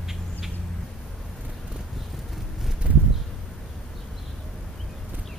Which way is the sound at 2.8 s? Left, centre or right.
Right.